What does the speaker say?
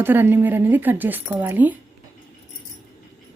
Running wire అనేది cut చేసుకోవాలి.